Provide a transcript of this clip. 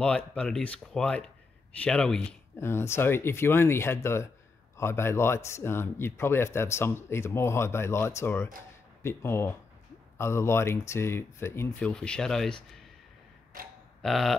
Light, but it is quite shadowy. So if you only had the Hibay lights, you'd probably have to have some either more high bay lights or a bit more other lighting for infill for shadows.